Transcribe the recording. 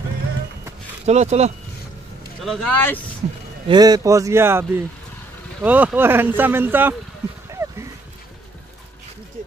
चलो चलो। चलो guys. ये पहुंच गया अभी। ओह, handsome, handsome.